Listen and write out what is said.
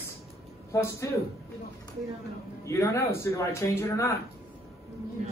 Plus 2? We don't know. You don't know. So do I change it or not?